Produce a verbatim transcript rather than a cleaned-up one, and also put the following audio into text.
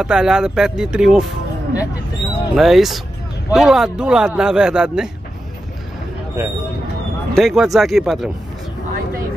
Talhada, perto de Triunfo. Perto de Triunfo. Não é isso? Do lado, do lado, na verdade, né? É. Tem quantos aqui, patrão? Aí tem.